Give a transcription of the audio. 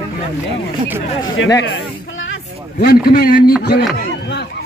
Next. Wankmen and Nicholas.